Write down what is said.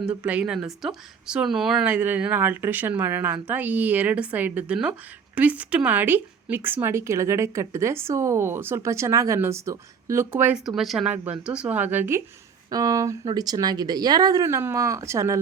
ಒಂದು ಪ್ಲೈನ್ ಅನ್ನಿಸ್ತು. ಸೊ ನೋಡೋಣ, ಇದರಲ್ಲಿ ಏನಾರು ಆಲ್ಟ್ರೇಷನ್ ಮಾಡೋಣ ಅಂತ ಈ ಎರಡು ಸೈಡದನ್ನು ಟ್ವಿಸ್ಟ್ ಮಾಡಿ ಮಿಕ್ಸ್ ಮಾಡಿ ಕೆಳಗಡೆ ಕಟ್ಟಿದೆ. ಸೊ ಸ್ವಲ್ಪ ಚೆನ್ನಾಗಿ ಅನ್ನಿಸ್ತು, ಲುಕ್ ವೈಸ್ ತುಂಬ ಚೆನ್ನಾಗಿ ಬಂತು. ಸೊ ಹಾಗಾಗಿ ನೋಡಿ, ಚೆನ್ನಾಗಿದೆ. ಯಾರಾದರೂ ನಮ್ಮ ಚಾನಲ್.